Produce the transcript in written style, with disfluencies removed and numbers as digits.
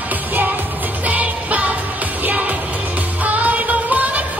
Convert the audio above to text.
Yeah, think back, yeah. I don't wanna.